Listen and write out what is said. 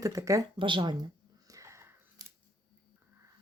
Таке бажання.